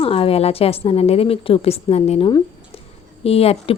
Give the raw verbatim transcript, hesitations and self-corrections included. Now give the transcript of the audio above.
అవి ఎలా చేస్తున్నాను అనేది మీకు చూపిస్తున్నాను నేను. ఈ అరటి.